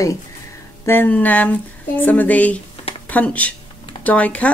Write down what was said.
Then some of the punch die cut.